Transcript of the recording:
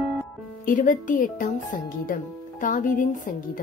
28ஆம் சங்கீதம். தாவீதின் சங்கீதம்.